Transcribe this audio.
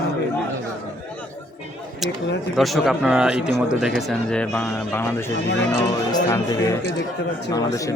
দর্শক, আপনারা ইতিমধ্যে দেখেছেন যে বাংলাদেশের বিভিন্ন স্থান থেকে বাংলাদেশের।